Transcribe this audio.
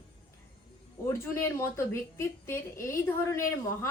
অর্জুনের মতো ব্যক্তিত্বের এই ধরনের মহা।